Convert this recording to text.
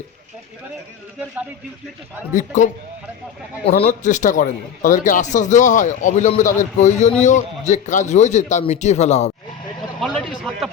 বিক্ষোভ ওঠানোর চেষ্টা করেন। তাদেরকে আশ্বাস দেওয়া হয়, অবিলম্বে তাদের প্রয়োজনীয় যে কাজ রয়েছে তা মিটিয়ে ফেলা হবে। অলরেডি 7টা।